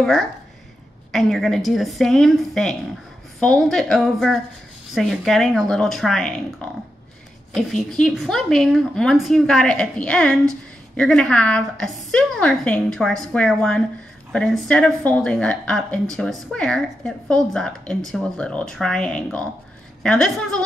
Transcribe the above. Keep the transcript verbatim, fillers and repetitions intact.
Over, and you're gonna do the same thing. Fold it over so you're getting a little triangle. If you keep flipping, once you've got it at the end, you're gonna have a similar thing to our square one, but instead of folding it up into a square, it folds up into a little triangle. Now this one's a